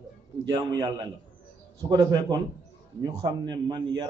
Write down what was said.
Jaamu Yàlla nga. Su ko defee kon ñu xam ne man yar.